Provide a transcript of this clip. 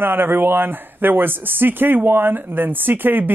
On, everyone? There was CK1, then CKB,